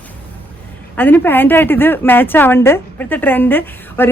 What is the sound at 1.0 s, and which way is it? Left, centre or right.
A woman's voice, centre.